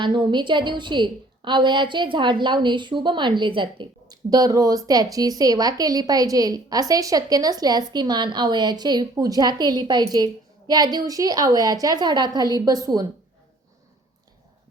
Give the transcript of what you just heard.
नवमीच्या दिवशी आवळ्याचे झाड लावणे शुभ मानले जाते. दररोज त्याची सेवा केली पाहिजे. असे शक्य नसल्यास किमान आवळ्याची पूजा केली पाहिजे. या दिवशी आवळ्याच्या झाडाखाली बसून.